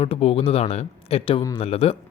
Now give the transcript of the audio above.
പോകുന്നതാണ് ഏറ്റവും നല്ലത്.